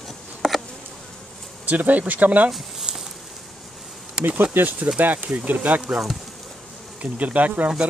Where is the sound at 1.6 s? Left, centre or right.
Right.